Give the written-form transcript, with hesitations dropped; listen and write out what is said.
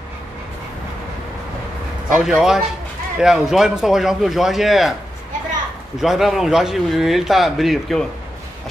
Ah, o George. É, o Jorge mostrou o Jorge não, porque o Jorge é... É bravo. O Jorge é bravo não, o Jorge, ele tá briga, porque eu...